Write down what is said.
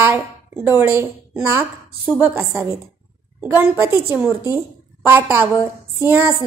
पाय, डोळे, नाक सुबक असावेत. गणपतीची मूर्ती पाटावर, सिंहासनावर.